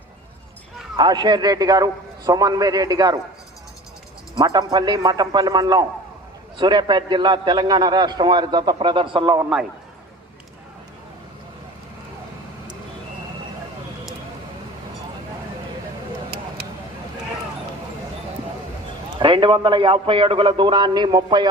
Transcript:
Asher Reddy గారు, సుమన్వీ రెడ్డి గారు, మఠంపల్లి మండలం, సూర్యాపేట జిల్లా, తెలంగాణ రాష్ట్రం వారి జత ప్రదర్శనలో ఉన్నాయి. 250 అడుగుల దూరాన్ని 36.